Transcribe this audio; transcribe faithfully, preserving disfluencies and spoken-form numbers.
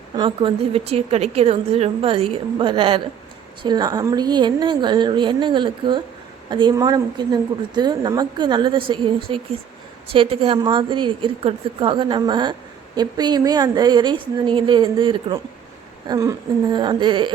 நமக்கு வந்து வெற்றி கிடைக்கிறது வந்து ரொம்ப அதிகம், ரொம்ப ரேர். சரி, நம்முடைய எண்ணங்கள் எண்ணங்களுக்கு அதிகமான முக்கியத்துவம் கொடுத்து நமக்கு நல்லதை செய்ய சேர்க்க சேர்த்துக்கிற மாதிரி இருக்கிறதுக்காக நம்ம எப்பயுமே அந்த இறை சிந்தனையிலே இருந்து இருக்கணும். அந்த.